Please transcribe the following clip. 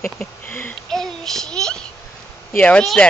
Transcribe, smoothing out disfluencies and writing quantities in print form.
Yeah, what's that?